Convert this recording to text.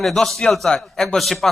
10 Real চায়, একবার সে 5।